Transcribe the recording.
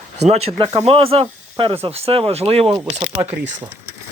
Значить, для КАМАЗа, перш за все, важливо висота крісла.